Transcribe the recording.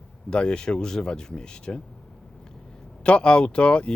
Daje się używać w mieście. To auto.